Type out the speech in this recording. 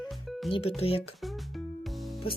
Нібито як.